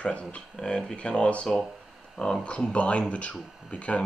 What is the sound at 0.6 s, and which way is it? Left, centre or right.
Speech, left.